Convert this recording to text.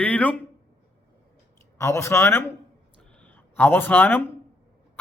ജയിലും അവസാനം.